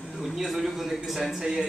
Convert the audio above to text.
Одні з улюблених пісень це є.